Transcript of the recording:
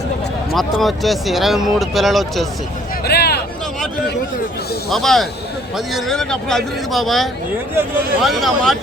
మొత్తం వచ్చేసి 23 పిల్లలు వచ్చేసి. బాబాయ్ 15,000 అంటే అప్పుడు అదిరింది బాబాయ్. నా మాట.